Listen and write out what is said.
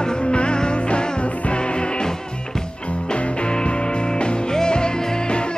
Yeah.